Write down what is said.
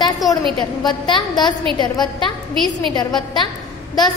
16 metre વત્તા 10 metre વત્તા 20 metre વત્તા 10.